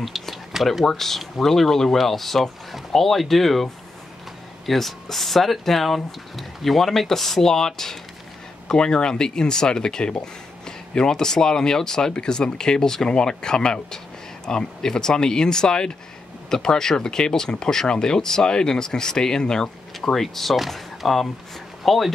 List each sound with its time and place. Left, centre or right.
0.0 s a sound: centre
0.8 s speech: centre
4.6 s speech: centre